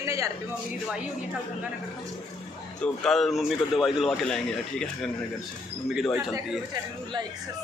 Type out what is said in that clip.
3000 रुपये मम्मी की दवाई होनी है कल गंगानगर तो। तो कल मम्मी को दवाई दिलवा के लाएंगे यार, ठीक है, गंगानगर से मम्मी की दवाई चलती है। लाइक।